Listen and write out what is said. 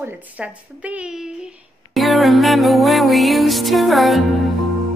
Let's start the day. You remember when we used to run?